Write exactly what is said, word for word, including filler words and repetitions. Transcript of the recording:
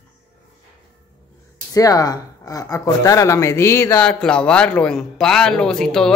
O sea, a, a cortar a la medida, clavarlo en palos y todo.